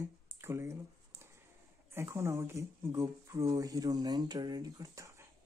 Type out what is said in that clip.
খুলে গেল। এখন আমাকে গোপ্রো হিরো 9টা রেডি করতে হবে।